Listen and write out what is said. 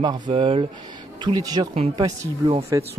Marvel. Tous les t-shirts qui ont une pastille bleue en fait sont